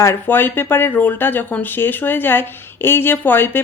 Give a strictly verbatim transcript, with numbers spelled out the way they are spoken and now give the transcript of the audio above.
আর foil পেপারের রোলটা যখন শেষ হয়ে যায়, এই যে ফয়েল।